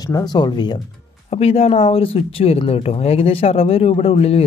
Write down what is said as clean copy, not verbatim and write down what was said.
പ്രശ്നം സോൾവ് ചെയ്യാം. അപ്പോൾ ഇതാണ് ആ ഒരു സ്വിച്ച് വരുന്നത് കേട്ടോ. ഏകദേശം 60 രൂപയുടെ ഉള്ളിൽ.